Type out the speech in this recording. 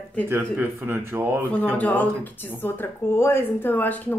Terapeuta fonoaudiólogo, fonoaudiólogo que diz outra coisa, então eu acho que não.